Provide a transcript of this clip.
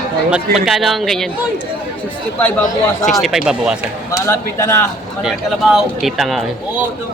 Magkano ang ganyan? 65 babawasan. 65 babawasan. Malapit na. Malaki kalabaw. Kita nga eh. Oo.